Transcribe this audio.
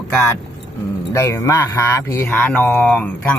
กาสได้มาหาพี่หาน้องทั้ง